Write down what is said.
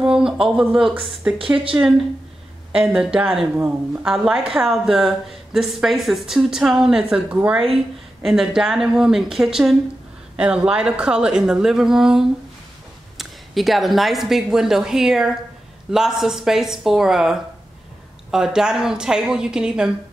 Room overlooks the kitchen and the dining room. I like how the space is two-tone. It's a gray in the dining room and kitchen and a lighter color in the living room. You got a nice big window here, lots of space for a dining room table. You can even